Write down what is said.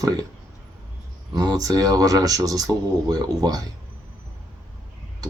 Ну, це я вважаю, що заслуговує уваги.